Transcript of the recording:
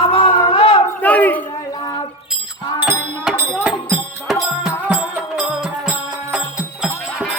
போகலாம்.